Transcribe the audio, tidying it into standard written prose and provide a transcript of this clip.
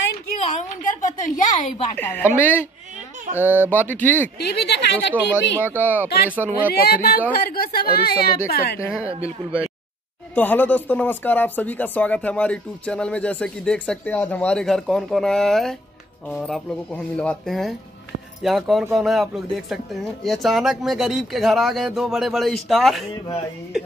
क्यों हम उनकर पतोहिया है बाटा। अम्मी बाटी ठीक? टीवी दिखा। दोस्तों हमारी माँ का ऑपरेशन हुआ है पथरी का और इस समय देख सकते हैं बिल्कुल बैठ। तो हेलो दोस्तों नमस्कार, आप सभी का स्वागत है हमारे यूट्यूब चैनल में। जैसे कि देख सकते हैं आज हमारे घर कौन कौन आया है और आप लोगों को हम मिलवाते हैं। यहाँ कौन कौन है आप लोग देख सकते हैं। ये अचानक में गरीब के घर आ गए दो बड़े बड़े स्टार। भाई।